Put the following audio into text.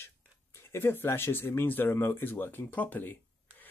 If it flashes, it means the remote is working properly.